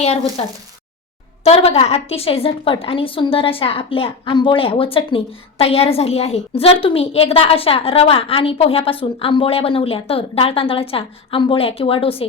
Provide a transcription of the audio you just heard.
तयार होतात. तर बघा, अतिशय झटपट आणि सुंदर अशा आपल्या आंबोळ्या व चटणी तयार झाली आहे. जर तुम्ही एकदा अशा रवा आणि पोह्यापासून आंबोळ्या बनवल्या तर डाळ तांदळाच्या आंबोळ्या किंवा डोसे.